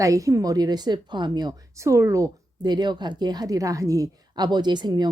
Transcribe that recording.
나의 흰머리를 슬퍼하며 스올로 내려가게 하리라 하니 아버지의 생명.